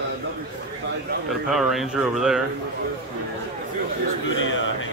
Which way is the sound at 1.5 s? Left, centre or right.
Centre.